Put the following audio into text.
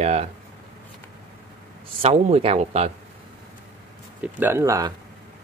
60k một tờ. Tiếp đến là.